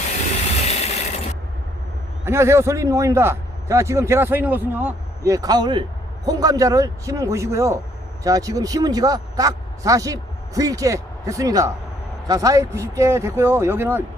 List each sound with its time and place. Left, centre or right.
0.6 s mechanisms: left
2.2 s a man's voice: centre